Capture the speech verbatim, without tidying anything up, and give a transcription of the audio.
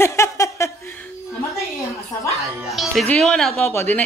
Namatay iyang asawa? Si Jiho na po po, di na.